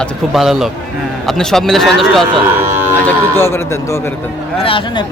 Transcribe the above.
আচ্ছা, খুব ভালো লোক। আপনি সব মিলে সন্তুষ্ট আছেন? আচ্ছা, একটু দোয়া করে দেন, দোয়া করে দেন।